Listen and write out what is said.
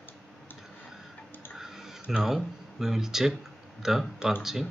Now we will check the punching.